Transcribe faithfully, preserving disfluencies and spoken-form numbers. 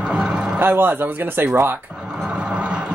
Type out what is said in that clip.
I was. I was gonna say rock.